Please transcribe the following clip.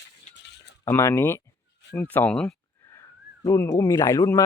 ประมาณนี้ รุ่น2รุ่นอู้มีหลายรุ่นมาก